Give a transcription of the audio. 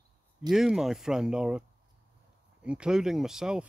You, my friend, are, including myself,